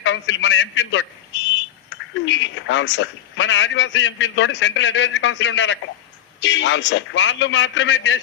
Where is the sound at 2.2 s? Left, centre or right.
Left.